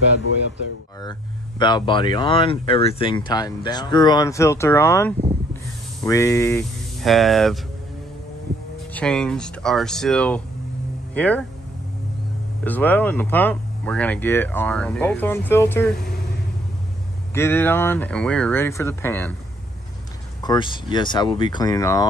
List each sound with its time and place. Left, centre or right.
1.6 s speech: centre
8.9 s speech: centre
12.6 s speech: centre
17.3 s speech: centre
20.4 s speech: centre